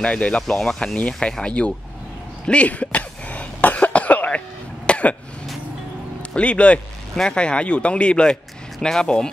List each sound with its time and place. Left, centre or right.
0.0 s speech: left
0.9 s speech: left
2.4 s cough: left
6.3 s speech: left